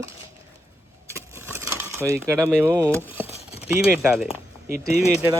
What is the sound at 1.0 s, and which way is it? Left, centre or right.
Coin, centre.